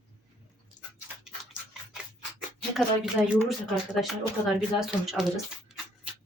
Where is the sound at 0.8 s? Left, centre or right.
Left.